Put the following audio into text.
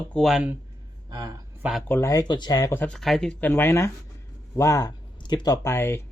บกวน ฝากกดไลค์กดแชร์กด Subscribe ที่กันไว้นะ ว่าคลิปต่อไป